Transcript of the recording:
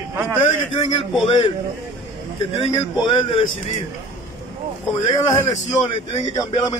Ustedes que tienen el poder, de decidir, cuando llegan las elecciones tienen que cambiar la